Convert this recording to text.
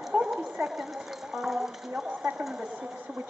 40 seconds on the obstacle number 6, which